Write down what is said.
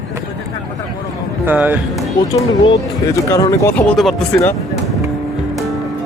হ্যাঁ, প্রচন্ড রোদ, এই কারণে কথা বলতে পারতেছি না।